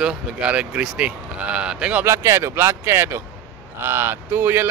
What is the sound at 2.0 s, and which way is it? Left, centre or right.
A man's voice, right.